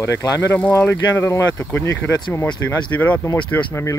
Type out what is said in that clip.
Reklamiramo, ali generalno, eto, kod njih recimo možete ih naći i verovatno možete još na